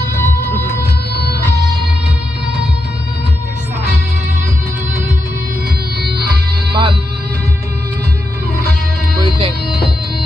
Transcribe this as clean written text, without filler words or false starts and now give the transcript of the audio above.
They're soft. Mom, what do you think?